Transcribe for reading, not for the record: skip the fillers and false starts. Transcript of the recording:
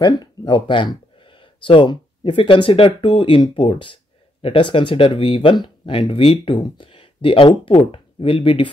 an OpAmp. So if we consider two inputs, let us consider V1 and V2, the output will be